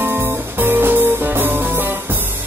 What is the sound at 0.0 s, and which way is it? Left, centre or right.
Music, right.